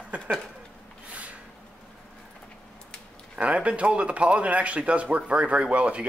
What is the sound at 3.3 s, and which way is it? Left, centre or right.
Speech, right.